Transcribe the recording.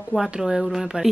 4 euros me parece.